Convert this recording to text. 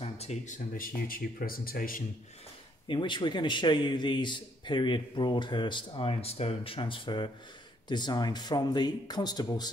Antiques and this YouTube presentation in which we're going to show you these period Broadhurst ironstone transfer designed from the Constable.